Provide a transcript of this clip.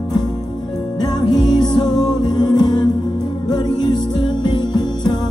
Now he's holding in, but he used to make it talk.